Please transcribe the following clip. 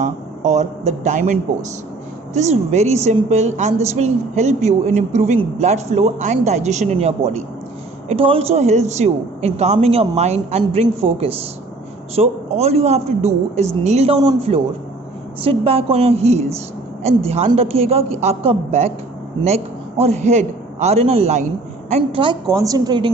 Or the diamond pose. This is very simple and this will help you in improving blood flow and digestion in your body. It also helps you in calming your mind and bring focus. So all you have to do is kneel down on floor, sit back on your heels and ध्यान रखिएगा कि आपका back, neck और head are in a line and try concentrating.